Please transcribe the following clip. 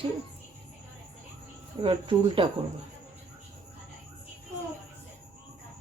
এবার চুলটা করবো।